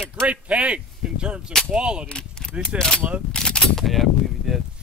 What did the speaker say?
A great peg in terms of quality. Did he say unload? Yeah, I believe he did.